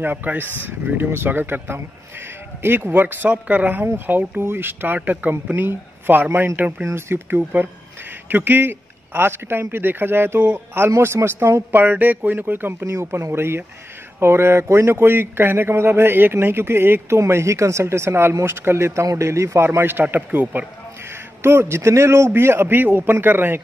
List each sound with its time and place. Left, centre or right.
0.0 s speech: right
21.4 s speech: right